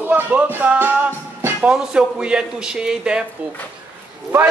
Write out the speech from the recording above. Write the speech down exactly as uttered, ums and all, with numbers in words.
Sua boca. Pau no seu cu e é tu cheia, ideia é pouca. Faz.